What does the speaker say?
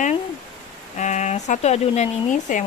Satu adunan ini saya